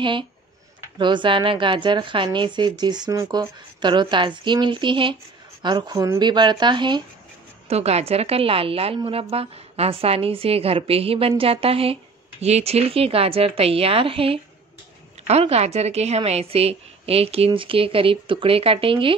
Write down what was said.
है। रोज़ाना गाजर खाने से जिस्म को तरोताज़गी मिलती है और खून भी बढ़ता है। तो गाजर का लाल लाल मुरब्बा आसानी से घर पे ही बन जाता है। ये छिलके गाजर तैयार है और गाजर के हम ऐसे 1 इंच के करीब टुकड़े काटेंगे।